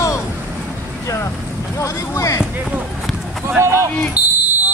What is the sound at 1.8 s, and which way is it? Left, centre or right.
Speech, left.